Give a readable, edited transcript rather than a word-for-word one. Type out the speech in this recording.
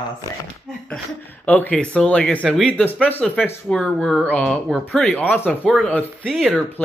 I'll say. Okay, so like I said, the special effects were pretty awesome for a theater play.